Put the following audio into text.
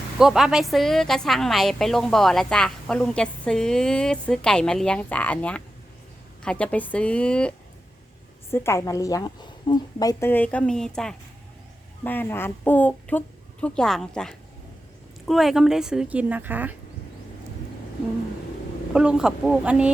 กบเอาไปซื้อกระชังใหม่ไปลงบ่อแล้วจ้ะเพราะลุงจะซื้อไก่มาเลี้ยงจ้ะอันเนี้ย เขาจะไปซื้อไก่มาเลี้ยง ใบเตยก็มีจ้ะ บ้านหลานปลูกทุกอย่างจ้ะ กล้วยก็ไม่ได้ซื้อกินนะคะ พ่อลุงเขาปลูกอันนี้